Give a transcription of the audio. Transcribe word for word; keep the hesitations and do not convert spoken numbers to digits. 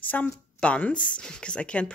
Some buns, because I can't